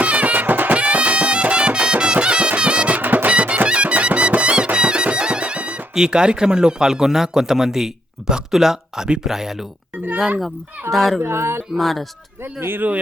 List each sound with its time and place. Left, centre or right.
0.0 s music: right
0.8 s music: right
3.0 s music: right
3.2 s music: right
5.9 s a man's voice: centre
10.9 s speech: centre
11.2 s a sound: right
11.8 s speech: centre
12.4 s speech: right